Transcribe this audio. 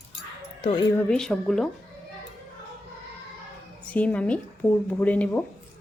তো এইভাবেই সবগুলো সিম আমি পুর ভরে নেব।